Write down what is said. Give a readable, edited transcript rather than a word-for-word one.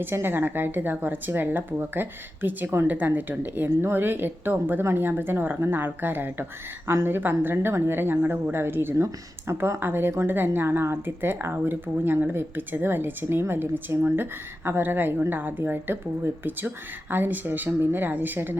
വല്യച്ഛന്റെ കണക്കായിട്ട് ഇതാ കുറച്ച് വെള്ളപ്പൂവൊക്കെ പിച്ചി കൊണ്ട് തന്നിട്ടുണ്ട്. എന്നും ഒരു 8-9 മണിയാകുമ്പോഴത്തേനും ഉറങ്ങുന്ന ആൾക്കാരായിട്ടോ. അന്നൊരു 12 മണി വരെ ഞങ്ങളുടെ കൂടെ അവരിരുന്നു. അപ്പോൾ അവരെ കൊണ്ട് തന്നെയാണ് ആദ്യത്തെ ആ ഒരു പൂ ഞങ്ങൾ വെപ്പിച്ചത്. വല്യച്ഛനെയും വല്യമ്മച്ചയും കൊണ്ട് അവരുടെ കൈ കൊണ്ട് ആദ്യമായിട്ട് പൂ വെപ്പിച്ചു. അതിനുശേഷം പിന്നെ രാജേഷേട്ടൻ.